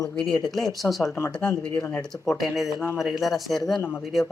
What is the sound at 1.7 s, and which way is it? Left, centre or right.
Speech, left.